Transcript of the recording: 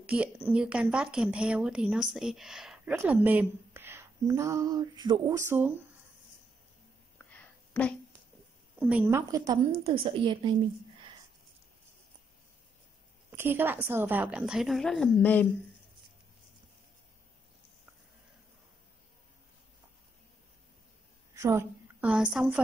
Kiện như canvas kèm theo thì nó sẽ rất là mềm, nó rũ xuống. Đây, mình móc cái tấm từ sợi dệt này, mình khi các bạn sờ vào cảm thấy nó rất là mềm. Rồi, xong phần.